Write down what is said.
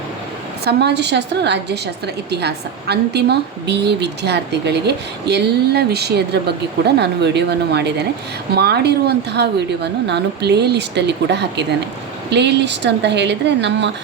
ಸಮಾಜಶಾಸ್ತ್ರ, ರಾಜ್ಯಶಾಸ್ತ್ರ, ಇತಿಹಾಸ ಅಂತಿಮ BA ವಿದ್ಯಾರ್ಥಿಗಳಿಗೆ ಎಲ್ಲ ವಿಷಯದ ಬಗ್ಗೆ ಕೂಡ ನಾನು ವಿಡಿಯೋವನ್ನು ಮಾಡಿದ್ದೇನೆ. ಮಾಡಿರುವಂತಹ ವಿಡಿಯೋವನ್ನು ನಾನು ಪ್ಲೇ ಲಿಸ್ಟಲ್ಲಿ ಕೂಡ ಹಾಕಿದ್ದೇನೆ. ಪ್ಲೇ ಲಿಸ್ಟ್ ಅಂತ ಹೇಳಿದರೆ ನಮ್ಮ